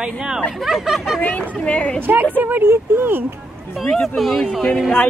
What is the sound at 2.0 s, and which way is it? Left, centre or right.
Speech, right.